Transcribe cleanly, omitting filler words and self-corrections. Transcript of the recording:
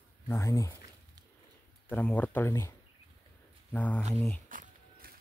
Nah, ini tanam wortel ini. Nah, ini.